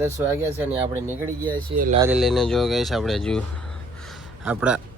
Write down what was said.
10 વાગ્યા છે અને આપણે નીકળી ગયા છીએ લારી લઈને. જો ગઈશ, આપણે હજુ આપણા.